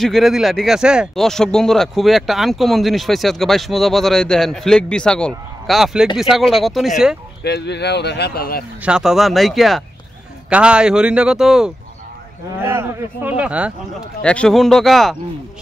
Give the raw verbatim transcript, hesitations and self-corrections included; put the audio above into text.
করে দিলা, ঠিক আছে। দর্শক বন্ধুরা, খুবই একটা আনকমন জিনিস পাইছি আজকে বাইশ মৌজা বাজারে। দেখেন ফ্লেকভি ছাগল। কা ফ্লেকভি ছাগলটা কত নিছে? সাত হাজার। নাই কিয়া কাহা এই হরিণটা কত? হ্যাঁ, একশো পনেরো কা।